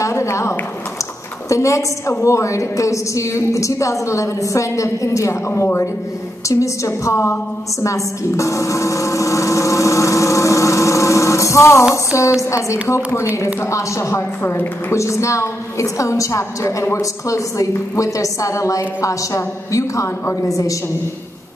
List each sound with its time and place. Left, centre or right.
0.0 s a sound: left
1.5 s a woman's voice: left
6.5 s a woman's voice: left
7.8 s a sound: left
11.9 s a woman's voice: left
14.4 s a woman's voice: left
14.9 s a woman's voice: left